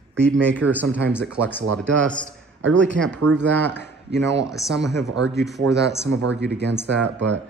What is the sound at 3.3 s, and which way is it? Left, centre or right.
Speech, right.